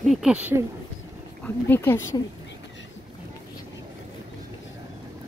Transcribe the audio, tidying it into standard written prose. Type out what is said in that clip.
Békesség. Békesség.